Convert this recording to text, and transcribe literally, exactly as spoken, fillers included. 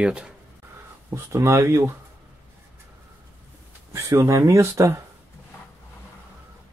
Установил все на место.